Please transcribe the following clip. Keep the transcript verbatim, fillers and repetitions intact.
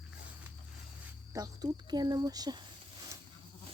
Так, тут кинемося.